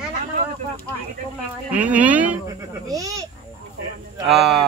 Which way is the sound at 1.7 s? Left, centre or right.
Centre.